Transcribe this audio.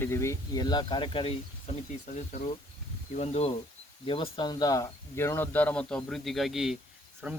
ಇದ್ದೀವಿ. ಈ ಎಲ್ಲ ಕಾರ್ಯಕಾರಿ ಸಮಿತಿ ಸದಸ್ಯರು ಈ ಒಂದು ದೇವಸ್ಥಾನದ ಜೀರ್ಣೋದ್ಧಾರ ಮತ್ತು ಅಭಿವೃದ್ಧಿಗಾಗಿ ಶ್ರಮಿಸಿ.